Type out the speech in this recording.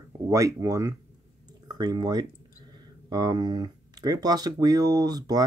White one, cream white. Gray plastic wheels, black.